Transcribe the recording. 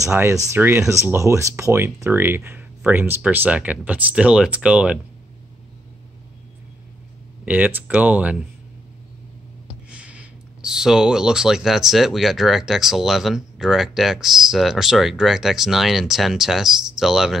As high as 3 and as low as 0.3 frames per second, but still it's going. It's going. So it looks like that's it. We got DirectX 11, DirectX 9 and 10 tests, 11.